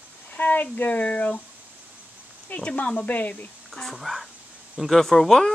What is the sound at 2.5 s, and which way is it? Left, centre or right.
Speech, left.